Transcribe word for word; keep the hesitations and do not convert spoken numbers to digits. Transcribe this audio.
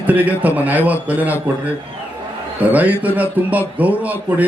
ರೈತರಿಗೆ ತಮ್ಮ ನ್ಯಾಯವಾದ ಬೆಲೆನ ಕೊಡ್ರಿ, ರೈತನ ತುಂಬಾ ಗೌರವ ಕೊಡಿ.